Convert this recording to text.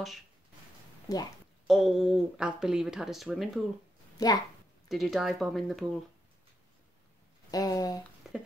Yeah. Oh, I believe it had a swimming pool. Yeah. Did you dive bomb in the pool?